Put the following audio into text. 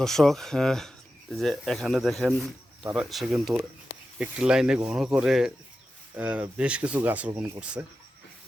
দর্শক, যে এখানে দেখেন সে কিন্তু একটি লাইনে ঘন করে বেশ কিছু গাছ রোপণ করছে।